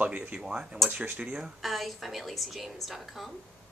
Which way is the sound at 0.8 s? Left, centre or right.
Right.